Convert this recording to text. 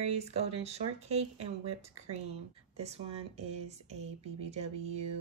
Golden Shortcake and Whipped Cream. This one is a BBW.